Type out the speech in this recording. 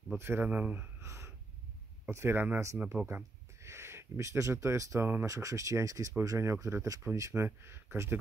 Bo otwiera nas na Boga. I myślę, że to jest to nasze chrześcijańskie spojrzenie, o które też powinniśmy każdego